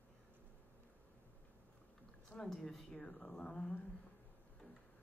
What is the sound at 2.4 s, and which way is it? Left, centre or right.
Speech, centre.